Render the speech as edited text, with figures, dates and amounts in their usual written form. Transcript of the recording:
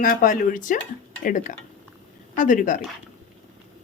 തേങ്ങാപ്പാലൊഴിച്ച് എടുക്കാം. അതൊരു കറി.